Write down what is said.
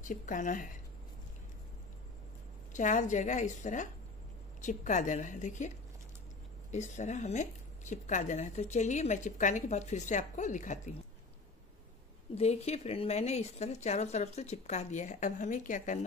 चिपकाना है। चार जगह इस तरह चिपका देना है। देखिए इस तरह हमें चिपका देना है। तो चलिए मैं चिपकाने के बाद फिर से आपको दिखाती हूँ। देखिए फ्रेंड, मैंने इस तरह चारों तरफ से चिपका दिया है। अब हमें क्या करना